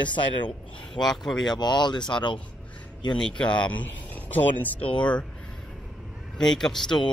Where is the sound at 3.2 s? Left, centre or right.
Centre.